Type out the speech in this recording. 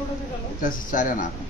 এটা আছে 4 আনা।